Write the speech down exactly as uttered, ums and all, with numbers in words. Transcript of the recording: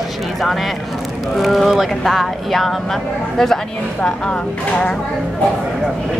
Cheese on it. Ooh, look at that. Yum. There's onions, but um, care.